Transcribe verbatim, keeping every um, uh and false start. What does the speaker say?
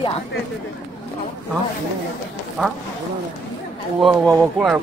对对对。啊啊！我我我过来。